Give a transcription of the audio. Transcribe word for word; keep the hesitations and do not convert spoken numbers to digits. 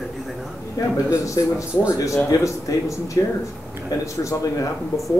Do they not? Yeah, but it doesn't say what it's for, just Yeah. give us the tables and chairs. And it's for something that happened before.